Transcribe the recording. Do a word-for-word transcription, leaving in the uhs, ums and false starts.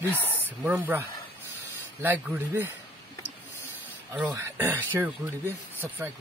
Please morom pra like kuri dibi aro share kuri dibi, subscribe.